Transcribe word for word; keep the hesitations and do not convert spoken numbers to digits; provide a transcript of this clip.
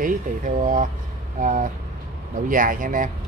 Tùy theo à, độ dài nha anh em.